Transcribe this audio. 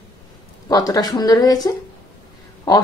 কতটা সুন্দর হয়েছে।